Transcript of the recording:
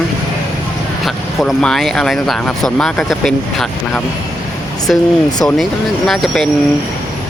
ผักผลไม้อะไรต่างๆครับ ส่วนมากก็จะเป็นผักนะครับ ซึ่งโซนนี้น่าจะเป็น